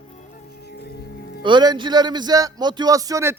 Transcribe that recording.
Öğrencilerimize motivasyon.